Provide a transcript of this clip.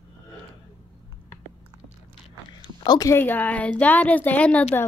Okay guys, that is the end of the